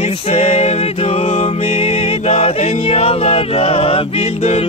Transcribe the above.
Sevduğumu da dünyalara bildir.